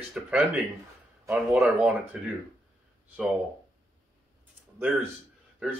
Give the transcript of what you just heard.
Depending on what I want it to do. So there's